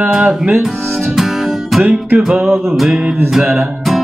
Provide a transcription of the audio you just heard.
I've missed. Think of all the ladies that I